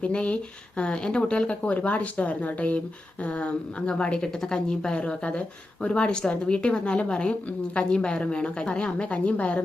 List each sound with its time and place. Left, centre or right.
0.0 s a woman's voice: left